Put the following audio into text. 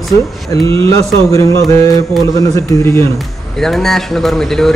എല്ലാ സൗകര്യങ്ങളും അതേപോലെ തന്നെ സെറ്റ് ചെയ്തിരിക്കുകയാണ്. ഇതാണ് നാഷണൽ പെർമിറ്റിൽ.